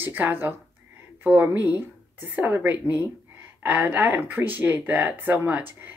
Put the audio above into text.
Chicago for me, to celebrate me, and I appreciate that so much.